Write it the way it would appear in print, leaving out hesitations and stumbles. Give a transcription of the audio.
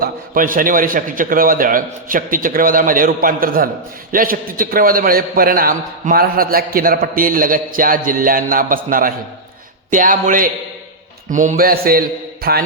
पण शनिवारी शक्ती चक्रीवादळ शक्ती चक्रीवादळामध्ये रूपांतर झालं. या शक्ती चक्रीवादळामुळे परिणाम महाराष्ट्रातल्या किनारपट्टी लगतच्या जिल्ह्यांना बसणार आहे. त्यामुळे मुंबई असेल, ठाणे.